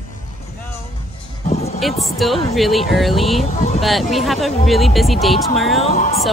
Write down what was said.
It's still really early, but we have a really busy day tomorrow, so